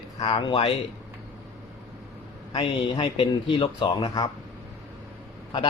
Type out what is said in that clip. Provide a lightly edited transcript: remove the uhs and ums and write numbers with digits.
ค้างไว้ ให้เป็นที่-2นะครับ ถ้าได้